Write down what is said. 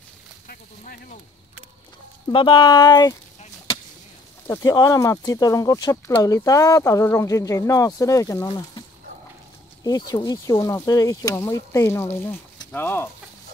Bye bye. Cho thì ở mà thì tôi không có chấp lời li ta tao rồi rong trên trên nó sẽ đây cho nó nè. Ít chú nó sẽ ít chú mà mới tên nó lên nữa. Đó.